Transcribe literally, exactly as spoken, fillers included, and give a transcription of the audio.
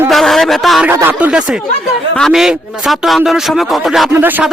বেড়ারে বেতা আর গাতে হাত তুলতেছে। আমি ছাত্র আন্দোলনের সময় কতটা আপনাদের সাথে।